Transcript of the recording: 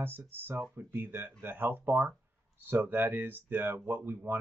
Itself would be the health bar. So that is what we want.